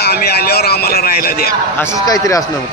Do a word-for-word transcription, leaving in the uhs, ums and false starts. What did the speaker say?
आम्ही आल्यावर आम्हाला राहायला द्या. असंच काहीतरी असणार.